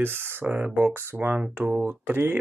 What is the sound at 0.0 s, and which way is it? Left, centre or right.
Speech, right.